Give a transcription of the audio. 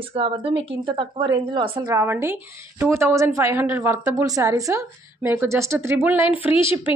కావద్దు, మీకు ఇంత తక్కువ రేంజ్లో అసలు రావండి. 2500 వర్తబుల్ శారీస్ మీకు just 999 free shipping.